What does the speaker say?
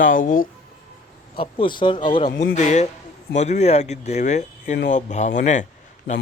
ನಾವು ಅಪ್ಪು ಸರ್ ಅವರ ಮುಂದೆಯೇ ಮದುವೆಯಾಗಿದ್ದೇವೆ ಎನ್ನುವ ಭಾವನೆ.